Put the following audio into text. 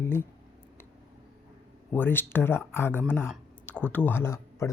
ವರಿಷ್ಠರ ಆಗಮನ ಕುತೂಹಲ.